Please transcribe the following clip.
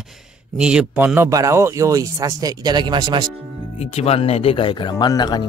20本のバラを用意させていただきました。一番ね、でかいから真ん中に。